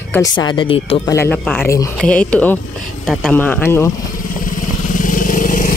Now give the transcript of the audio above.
Kalsada dito, palalaparin. Kaya ito oh, tatamaan oh.